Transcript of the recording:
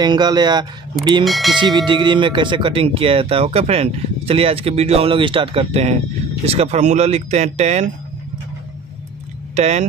Angle या beam किसी भी डिग्री में कैसे कटिंग किया जाता है। ओके फ्रेंड, चलिए आज के वीडियो हम लोग स्टार्ट करते हैं। इसका फार्मूला लिखते हैं tan।